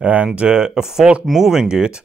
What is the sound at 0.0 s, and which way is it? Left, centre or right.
Speech, right.